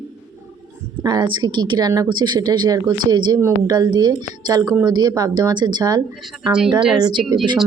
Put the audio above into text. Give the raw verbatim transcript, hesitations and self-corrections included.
আর আজকে কী কী রান্না করছি সেটাই শেয়ার করছি। এই যে মুগ ডাল দিয়ে, চাল কুমড়ো দিয়ে পাবদা মাছের ঝাল, আম ডাল আর হচ্ছে পেঁপে।